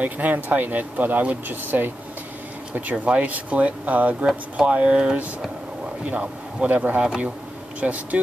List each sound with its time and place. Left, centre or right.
0.0 s speech: right
2.7 s a man's voice: right